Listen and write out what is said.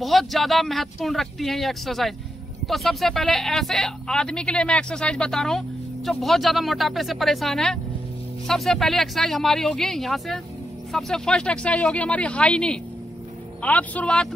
बहुत ज़्यादा महत्वपूर्ण रखती है ये एक्सरसाइज। तो सबसे पहले ऐसे आदमी के लिए मैं एक्सरसाइज बता रहा हूँ जो बहुत ज़्यादा मोटापे से परेशान है। सबसे पहले एक्सरसाइज हमारी होगी यहाँ से, सबसे फर्स्ट एक्सरसाइज होगी हमारी हाई नी। आप शुरुआत